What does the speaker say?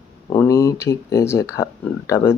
উনি ঠিক এই যে ডাবের।